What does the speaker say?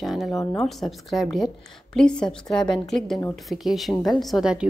Channel or not subscribed yet, please subscribe and click the notification bell so that you